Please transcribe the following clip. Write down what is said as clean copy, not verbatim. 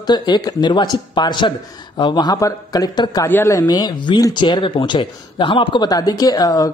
एक निर्वाचित पार्षद वहां पर कलेक्टर कार्यालय में व्हील चेयर पे पहुंचे। हम आपको बता दें कि